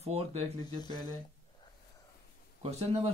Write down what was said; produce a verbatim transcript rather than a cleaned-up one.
Four देख लीजिए पहले। Question number.